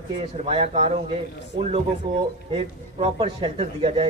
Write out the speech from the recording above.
के सरमायाकार होंगे, उन लोगों को एक प्रॉपर शेल्टर दिया जाए।